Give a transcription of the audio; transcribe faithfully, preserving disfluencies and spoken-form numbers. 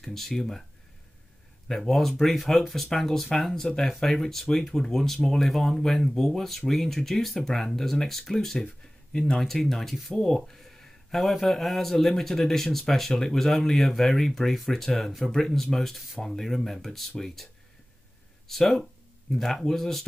Consumer. There was brief hope for Spangles fans that their favourite sweet would once more live on when Woolworths reintroduced the brand as an exclusive in nineteen ninety-four. However, as a limited edition special, it was only a very brief return for Britain's most fondly remembered sweet. So, that was the story.